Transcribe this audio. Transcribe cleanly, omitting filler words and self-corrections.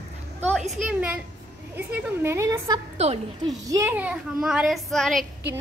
तो इसलिए तो मैंने ना सब तोड़ लिया। तो ये है हमारे सारे।